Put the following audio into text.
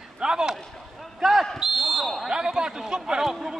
Brawo! Tak! Brawo Bartuś, super!